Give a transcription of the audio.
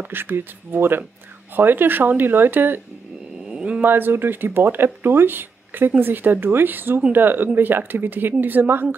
Gespielt wurde. Heute schauen die Leute mal so durch die Board-App durch, klicken sich da durch, suchen da irgendwelche Aktivitäten, die sie machen.